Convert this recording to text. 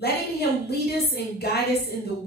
Letting him lead us and guide us in the